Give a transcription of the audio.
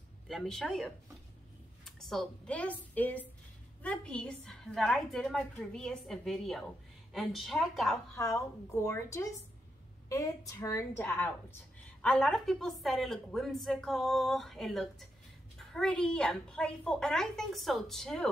Let me show you. So this is the piece that I did in my previous video, and check out how gorgeous it turned out. A lot of people said it looked whimsical, it looked pretty and playful, and I think so too.